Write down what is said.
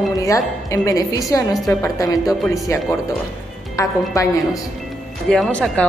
Comunidad en beneficio de nuestro Departamento de Policía Córdoba. Acompáñanos. Llevamos a cabo